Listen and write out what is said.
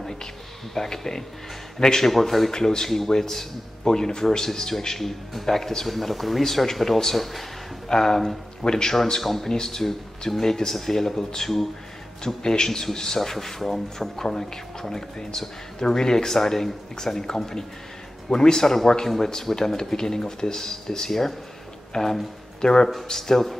Back pain. And actually work very closely with both universities to actually back this with medical research, but also with insurance companies to make this available to patients who suffer from chronic pain. So they're really exciting company. When we started working with them at the beginning of this year, they were still